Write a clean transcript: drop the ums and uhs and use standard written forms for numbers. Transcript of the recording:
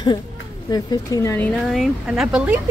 They're $15.99. And I believe